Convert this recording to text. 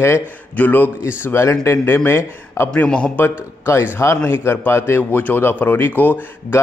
है। जो लोग इस वैलेंटाइन डे में अपनी मोहब्बत का इजहार नहीं कर पाते, वो 14 फरवरी को।